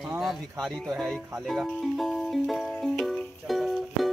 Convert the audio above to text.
हाँ भिखारी तो है ही, खा लेगा।